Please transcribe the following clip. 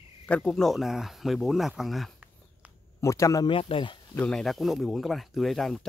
Cách quốc lộ là 14 là khoảng 150 m đây này, đường này ra quốc lộ 14 các bạn này, từ đây ra.